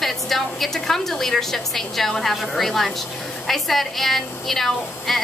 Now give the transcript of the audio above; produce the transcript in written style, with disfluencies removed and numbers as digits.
Don't get to come to Leadership St. Joe and have a free lunch. I said, and you know,